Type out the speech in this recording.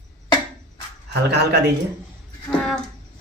हल्का हल्का दीजिए। हाँ।